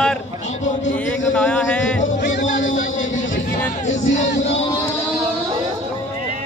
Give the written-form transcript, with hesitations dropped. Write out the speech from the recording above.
एक रन आया है।